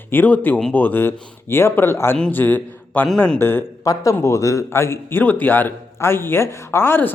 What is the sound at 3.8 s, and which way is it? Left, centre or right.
Speech, left.